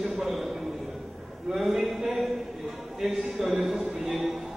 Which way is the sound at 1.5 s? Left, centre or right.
Centre.